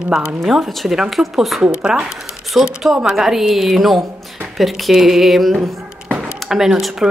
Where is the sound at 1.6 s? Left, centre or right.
Centre.